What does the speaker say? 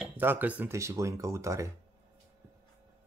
Dacă sunteți și voi în căutare.